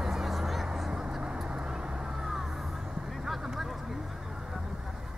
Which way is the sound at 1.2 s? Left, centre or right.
Right.